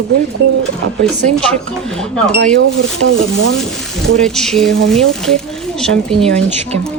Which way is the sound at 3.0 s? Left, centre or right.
Right.